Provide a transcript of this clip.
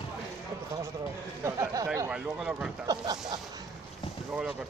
Empezamos otra vez. No, da igual, luego lo cortamos. Luego lo cortamos.